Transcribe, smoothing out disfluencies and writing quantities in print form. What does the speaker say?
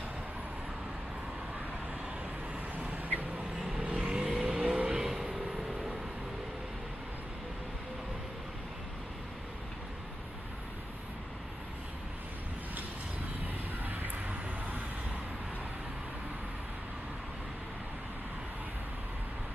(no speech)